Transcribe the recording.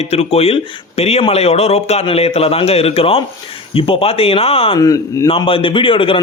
திருக்கோயில் பெரியமலையோட ரோப்கார் நிலையத்தில் தாங்க இருக்கிறோம். இப்போ பார்த்தீங்கன்னா நம்ம இந்த வீடியோ எடுக்கிற